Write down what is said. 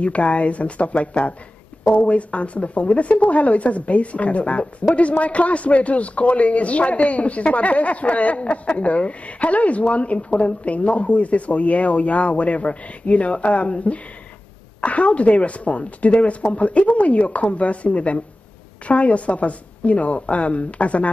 You guys and stuff like that. Always answer the phone with a simple hello. It's as basic as that. But it's my classmate who's calling. It's Shade. She's my best friend, you know. Hello is one important thing, not who is this or yeah or yeah or whatever. You know, how do they respond? Do they respond? Even when you're conversing with them, try yourself as, you know, as an